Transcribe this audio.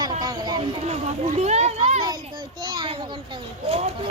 అబ్బాయిలతో అయితే అనుకుంటాం.